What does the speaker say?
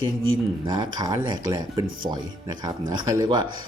กงยีนนะขาแหลกๆเป็นฝอยนะครับนะเรียกว่า